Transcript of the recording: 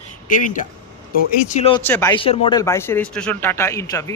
কেবিনটা। তো এই ছিল হচ্ছে 22-এর মডেল, 22-এর registration tata Intra.